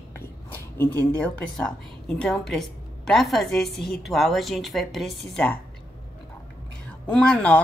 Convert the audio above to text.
Entendeu, pessoal? Então, para fazer esse ritual, a gente vai precisar uma nota.